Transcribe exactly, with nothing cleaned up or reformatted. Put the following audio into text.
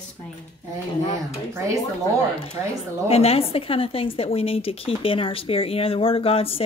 Ma'am. Amen. Praise the Lord. Praise the Lord. And that's the kind of things that we need to keep in our spirit. You know, the Word of God says,